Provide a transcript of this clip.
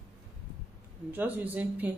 I'm just using pin.